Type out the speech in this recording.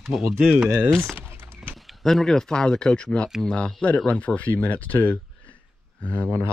What we'll do is, then we're going to fire the Coachmen up and let it run for a few minutes too. I wonder how